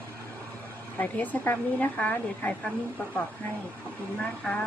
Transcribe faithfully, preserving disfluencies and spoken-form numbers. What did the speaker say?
ถ่าย test ให้ตามนี้นะคะ เดี๋ยวถ่ายภาพนิ่งประกอบให้ ขอบคุณมากค่ะ